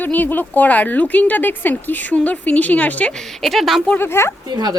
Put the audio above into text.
নিয়ে এগুলো করার লুকিংটা দেখছেন কি সুন্দর ফিনিশিং আসছে। এটার দাম পড়বে ভাইয়া? 3000।